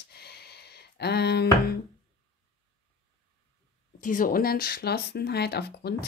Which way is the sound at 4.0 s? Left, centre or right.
Left.